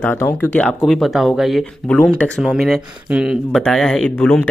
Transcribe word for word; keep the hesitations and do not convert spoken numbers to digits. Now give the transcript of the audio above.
बताता हूँ, क्योंकि आपको भी पता होगा ये ब्लूम टेक्सोनॉमी ने बताया है। ब्लूम।